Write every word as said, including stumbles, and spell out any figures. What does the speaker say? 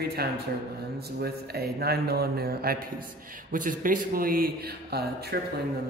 Times her lens with a nine millimeter eyepiece, which is basically uh, tripling the